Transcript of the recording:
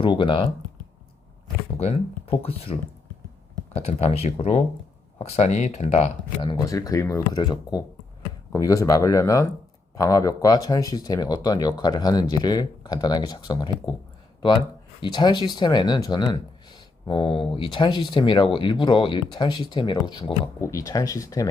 프로그나 혹은 포크스루 같은 방식으로 확산이 된다라는 것을 그림으로 그려줬고, 그럼 이것을 막으려면 방화벽과 차연 시스템이 어떤 역할을 하는지를 간단하게 작성을 했고, 또한 이 차연 시스템에는 저는 뭐 이 차연 시스템이라고 일부러 차연 시스템이라고 준 것 같고, 이 차연 시스템.